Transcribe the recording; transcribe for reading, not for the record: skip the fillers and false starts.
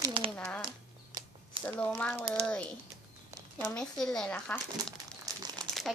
นี่นะ slow มากเลย ยังไม่ขึ้นเลยนะคะ